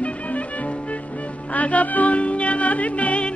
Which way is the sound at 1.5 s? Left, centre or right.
Left.